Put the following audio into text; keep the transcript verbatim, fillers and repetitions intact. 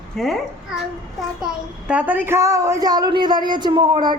হ্যাঁ, তাড়াতাড়ি খাও, ওই যে আলু নিয়ে দাঁড়িয়েছে মোহর আর।